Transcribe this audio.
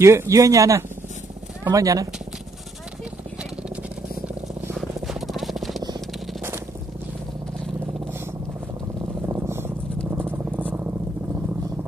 You and Yana. Come on, Yana.